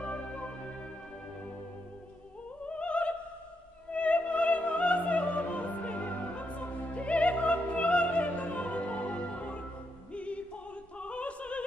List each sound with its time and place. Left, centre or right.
0.0 s music: left
2.7 s opera: left
10.1 s music: left
11.0 s opera: left